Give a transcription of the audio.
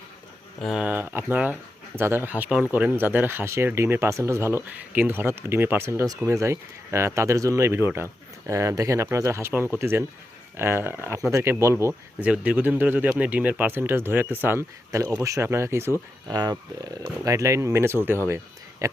আপনারা যারা হাঁস পালন করেন, যাদের হাঁসের ডিমের পার্সেন্টেজ ভালো কিন্তু হঠাৎ ডিমের পার্সেন্টেজ কমে যায়, তাদের জন্য এই ভিডিওটা। দেখেন, আপনারা যারা হাঁস পালন করতেছেন, আপনাদেরকে বলবো যে দীর্ঘদিন ধরে যদি আপনি ডিমের পার্সেন্টেজ ধরে রাখতে চান, তাহলে অবশ্যই আপনাকে কিছু গাইডলাইন মেনে চলতে হবে। এক।